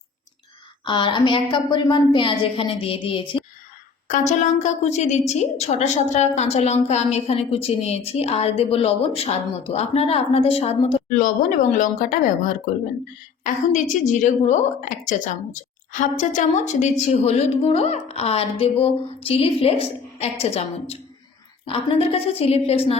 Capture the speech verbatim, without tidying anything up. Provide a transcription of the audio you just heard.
আর আমি এক কাপ পরিমাণ পেঁয়াজ এখানে দিয়ে দিয়েছি। কাঁচা লঙ্কা কুচিয়ে দিচ্ছি, ছটা সাতটা কাঁচা লঙ্কা আমি এখানে কুচিয়ে নিয়েছি। আর দেবো লবণ স্বাদ মতো। আপনারা আপনাদের স্বাদ মতো লবণ এবং লঙ্কাটা ব্যবহার করবেন। এখন দিচ্ছি জিরে গুঁড়ো এক চা চামচ, হাফ চা চামচ দিচ্ছি হলুদ গুঁড়ো, আর দেবো চিলি ফ্লেক্স এক চা চামচ। আপনাদের কাছে চিলি ফ্লেক্স না